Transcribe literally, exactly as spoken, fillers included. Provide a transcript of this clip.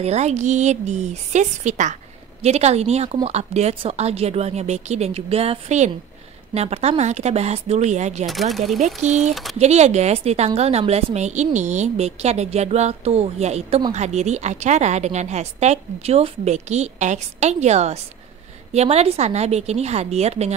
Lagi di Sis Vita. Jadi kali ini aku mau update soal jadwalnya Becky dan juga Frin. Nah, pertama kita bahas dulu ya jadwal dari Becky. Jadi ya guys, di tanggal enam belas Mei ini Becky ada jadwal tuh, yaitu menghadiri acara dengan hashtag Juve Becky X Angels. Yang mana di sana Becky ini hadir dengan